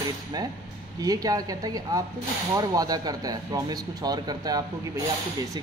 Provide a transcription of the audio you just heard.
इसमें कि ये क्या कहता है कि आपको कुछ और वादा करता है, प्रॉमिस कुछ और करता है आपको कि भैया आपको बेसिक।